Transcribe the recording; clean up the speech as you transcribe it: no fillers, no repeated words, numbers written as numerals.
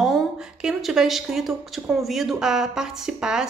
Quem não tiver inscrito, eu te convido a participar.